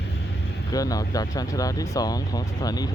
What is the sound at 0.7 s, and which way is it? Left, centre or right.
Speech, centre.